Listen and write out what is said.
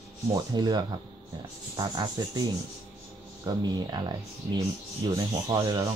โหมดให้เลือกครับเนี่ย Startup Setting ก็มีอะไร มีอยู่ในหัวข้อที่เราต้อง